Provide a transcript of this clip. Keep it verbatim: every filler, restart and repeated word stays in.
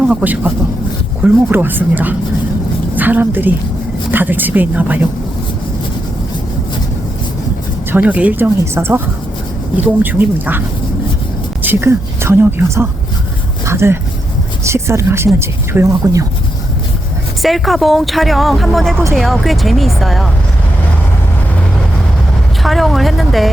하고 싶어서 골목으로 왔습니다. 사람들이 다들 집에 있나 봐요. 저녁에 일정이 있어서 이동 중입니다. 지금 저녁이어서 다들 식사를 하시는지 조용하군요. 셀카봉 촬영 한번 해보세요. 꽤 재미있어요. 촬영을 했는데.